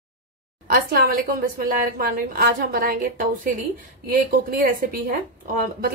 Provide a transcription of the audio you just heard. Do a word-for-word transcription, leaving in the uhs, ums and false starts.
अस्सलाम वालेकुम, बिस्मिल्लाहिर्रहमानिर्रहीम। आज हम बनाएंगे तौसेली। ये कोकनी रेसिपी है और मतलब।